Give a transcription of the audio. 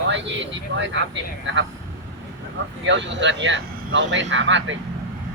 120 130นะครับ เลี้ยวยูเทิร์นเนี้ยเราไม่สามารถไป